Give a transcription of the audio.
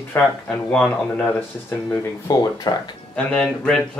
Track and one on the nervous system moving forward track. And then red